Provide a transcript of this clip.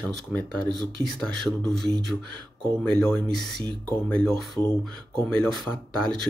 Nos comentários o que está achando do vídeo, qual o melhor MC, qual o melhor flow, qual o melhor fatality.